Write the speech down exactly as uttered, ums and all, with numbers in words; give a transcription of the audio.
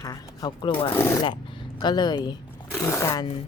เขากลัวแหละ ก็เลยมีการ